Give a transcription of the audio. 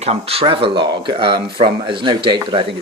Come travelogue from, there's no date, but I think